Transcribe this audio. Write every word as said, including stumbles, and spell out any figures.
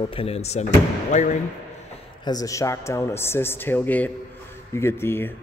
Pin and seven pin wiring. Has a shock down assist tailgate. You get the